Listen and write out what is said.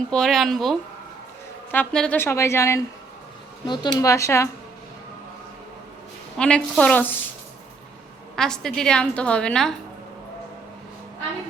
পরে আনবো। তা আপনারা তো সবাই জানেন নতুন বাসা অনেক খরচ, আস্তে ধীরে আনতে হবে না। আমি।